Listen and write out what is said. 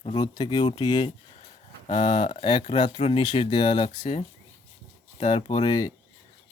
রোদ থেকে উঠিয়ে এক রাত্র নিষেধ দেওয়া লাগছে। তারপরে।